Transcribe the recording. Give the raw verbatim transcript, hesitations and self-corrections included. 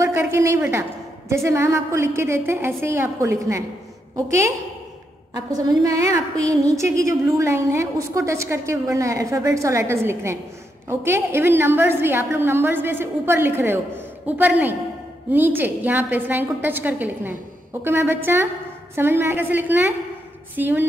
करके नहीं बेटा, जैसे मैम आपको लिख के देते हैं ऐसे ही आपको लिखना है। ओके, आपको समझ में आया? आपको ये नीचे की जो ब्लू लाइन है उसको टच करके अल्फ़ाबेट्स और लेटर्स लिखने हैं। Okay, even numbers भी, आप लोग नंबर्स भी ऐसे ऊपर लिख रहे हो, ऊपर नहीं, नीचे यहाँ पे इस लाइन को टच करके लिखना है। ओके मैं बच्चा, समझ में आया कैसे लिखना है? See you.